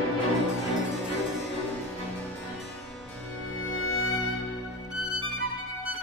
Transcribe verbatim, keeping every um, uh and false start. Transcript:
(no speech)